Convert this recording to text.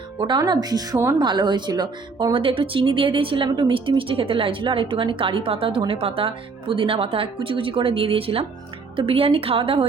ওটাও না ভীষণ ভালো হয়েছিল। ওর মধ্যে একটু চিনি দিয়ে দিয়েছিলাম, একটু মিষ্টি মিষ্টি খেতে লাগছিল। আর একটুখানি কারি পাতা, ধনে পাতা, পুদিনা পাতা কুচি কুচি করে দিয়ে দিয়েছিলাম। তো বিরিয়ানি খাওয়া দাওয়া।